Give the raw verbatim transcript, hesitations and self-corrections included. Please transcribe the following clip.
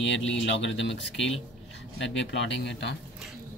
Nearly logarithmic scale that we are plotting it on.